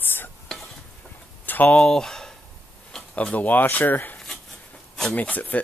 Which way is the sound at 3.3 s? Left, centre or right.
Left.